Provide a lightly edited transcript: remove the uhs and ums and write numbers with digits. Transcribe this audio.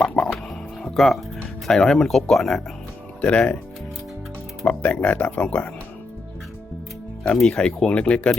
ปรับเอาแล้วก็ใส่น็อตให้มันครบก่อนนะ จะได้ ปรับแต่งได้ตามต้องการ ถ้ามีไขควงเล็ก ๆ ก็